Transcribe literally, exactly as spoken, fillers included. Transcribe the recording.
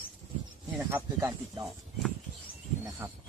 นี่นะครับคือการติดดอก นี่นะครับ